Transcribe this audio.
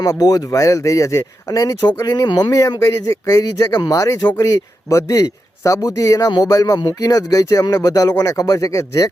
બહુ જ વાયરલ થઈ રહ્યા છે અને એની છોકરીની મમ્મી એમ કહી છે કે મારી છોકરી બધી સાબુતી એના મોબાઈલમાં મૂકીને જ ગઈ છે. અમને બધા લોકોને ખબર છે કે જે.